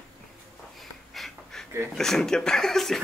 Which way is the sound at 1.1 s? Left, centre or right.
Centre.